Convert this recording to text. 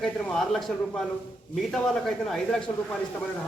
అయితే 6 లక్షల రూపాయలు, మిగతా వాళ్ళకైతే 5 లక్షల రూపాయలు ఇస్తామని.